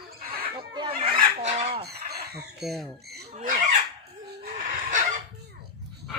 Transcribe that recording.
นกแก้วมาคอ นกแก้ว นี่